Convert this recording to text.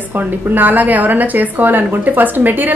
చేసుకోండి. ఇప్పుడు నాలాగా ఎవరన్నా చేసుకోవాలనుకుంటే ఫస్ట్ మెటీరియల్.